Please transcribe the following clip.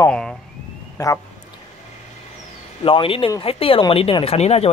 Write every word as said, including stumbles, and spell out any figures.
ล่อง นะครับ ลองอีกนิดนึงให้เตี้ยลงมานิดนึงคันนี้น่าจะ